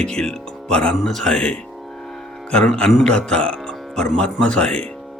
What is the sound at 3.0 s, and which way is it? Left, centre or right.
Speech, left.